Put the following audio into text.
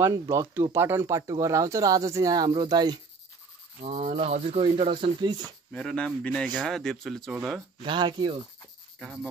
1 vlog 2 part 1 part 2 गरेर आउँछ। र आज चाहिँ यहाँ हाम्रो दाई, ल हजुरको इन्ट्रोडक्सन प्लिज। मेरो नाम विनय गाहा, देवचोली 14। गाहा के हो? गाहा।